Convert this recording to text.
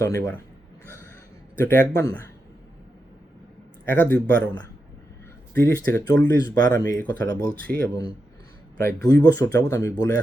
নেবা না। তো এটা একবার না, একাধিকবারও না, 30 থেকে 40 বার আমি এই কথাটা বলছি এবং প্রায় 2 বছর যাবৎ আমি বলে।